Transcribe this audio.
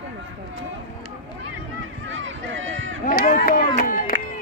Bravo, Tommy!